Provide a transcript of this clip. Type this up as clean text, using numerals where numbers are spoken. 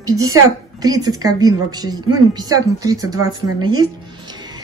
50-30 кабин вообще, ну не 50, но 30-20, наверное, есть.